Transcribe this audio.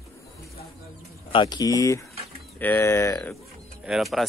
Aqui era para